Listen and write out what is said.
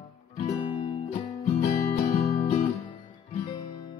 (no speech)